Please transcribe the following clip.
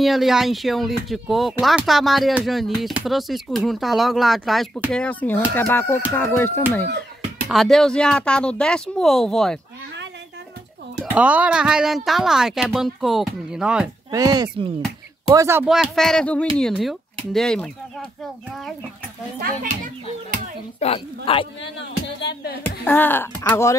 Ali já encheu 1 litro de coco. Lá está a Maria Janice, Francisco Júnior tá logo lá atrás, porque assim, vamos quebrar coco com água também. A Deusinha já tá no 10º ovo, olha. Ora, a Railane tá lá, quebrando coco, menino, olha. Pense, menino. Coisa boa é férias dos meninos, viu? Entendeu aí, mãe? Ai. Ah, agora.